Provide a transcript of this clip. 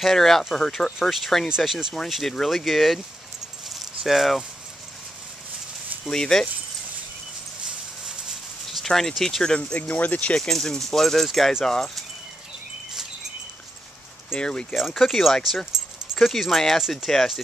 Had her out for her first training session this morning. She did really good. So, leave it. Just trying to teach her to ignore the chickens and blow those guys off. There we go. And Cookie likes her. Cookie's my acid test.